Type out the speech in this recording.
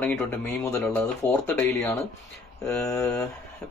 തുടങ്ങിയിട്ടുണ്ട് മെയ് മുതലുള്ളത്. അത് ഫോർത്ത് ഡെയിലിയാണ്.